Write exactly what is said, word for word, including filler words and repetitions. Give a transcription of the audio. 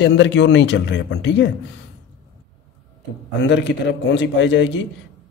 अंदर की ओर नहीं चल रहे अपन, ठीक है। तो अंदर की तरफ कौन सी पाई जाएगी?